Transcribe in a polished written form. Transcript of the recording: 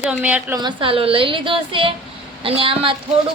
જો મેં આટલો મસાલો લઈ લીધો છે અને આમાં થોડુંક.